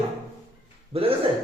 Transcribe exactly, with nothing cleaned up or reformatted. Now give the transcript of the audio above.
বুঝা গেছে?